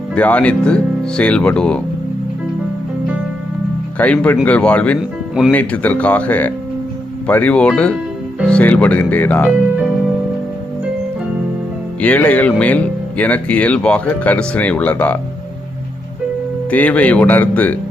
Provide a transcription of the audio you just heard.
தியானித்து செயல்படுவோம். கைம்பெண்கள் வாழ்வின் முன்னேற்றத்திற்காக பரிவோடு செயல்படுகின்றேனா? ஏழைகள் மேல் எனக்கு இயல்பாக கரிசனை உள்ளதா? தேவை உணர்ந்து